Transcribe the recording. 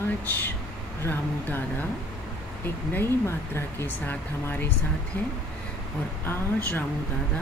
आज रामू दादा एक नई मात्रा के साथ हमारे साथ हैं और आज रामू दादा।